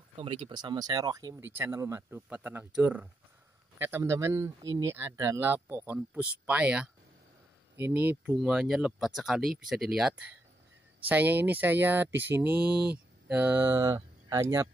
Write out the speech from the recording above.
Kembali lagi bersama saya Rohim di channel Madu Peternak Jujur. Oke teman-teman, ini adalah pohon puspa ya. Ini bunganya lebat sekali, bisa dilihat. Saya di sini hanya